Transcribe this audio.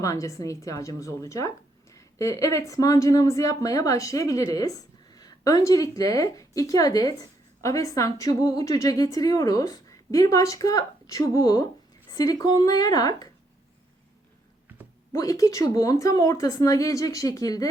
Tabancasına ihtiyacımız olacak. Evet, mancınığımızı yapmaya başlayabiliriz. Öncelikle 2 adet abeslang çubuğu ucuca getiriyoruz. Bir başka çubuğu silikonlayarak bu iki çubuğun tam ortasına gelecek şekilde.